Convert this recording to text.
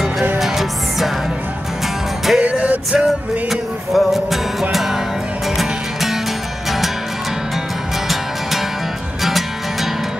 Decided to cater to me for a while.